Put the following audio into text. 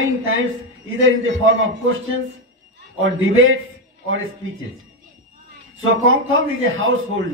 Times, either in the form of questions or debates or speeches. So Kongthong is a household